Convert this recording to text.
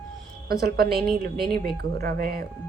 ಒಂದು ಸ್ವಲ್ಪ ನೆನಿಬೇಕು ರವೆ.